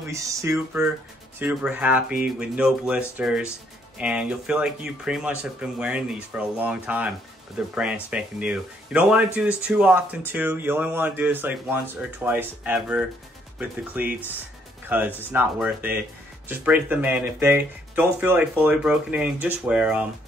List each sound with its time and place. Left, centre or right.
0.1 s speech: centre